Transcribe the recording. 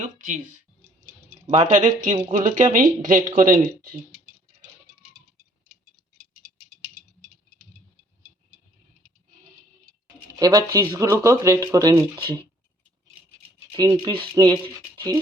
Cube cheese. বাটারের কিউবগুলোকে আমি great করে নিচ্ছি। এবার চিজগুলোকেও গ্রেট করে নিচ্ছি। 3 পিস নিয়েছি চিজ।